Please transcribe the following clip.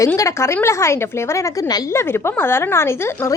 எங்கட கறிமிளகாயின் ஃப்ளேவர் எனக்கு நல்ல விருப்பம். அதால நான் இது நிறைய.